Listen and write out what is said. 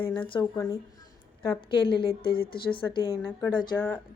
आहे ना चौकोनी काप केलेले आहेत त्याच्यासाठी आहे ना कडाच्या.